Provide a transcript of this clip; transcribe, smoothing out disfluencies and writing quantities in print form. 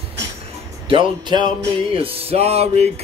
Don't tell me you're sorry.